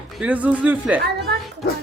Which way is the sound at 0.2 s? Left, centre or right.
Centre.